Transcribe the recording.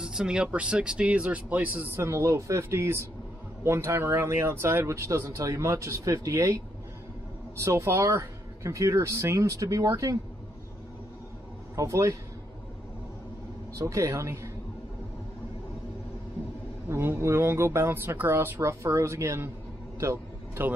It's in the upper 60s. There's places it's in the low 50s. One time around the outside, which doesn't tell you much, is 58. So far, computer seems to be working. Hopefully. It's okay, honey. We won't go bouncing across rough furrows again till.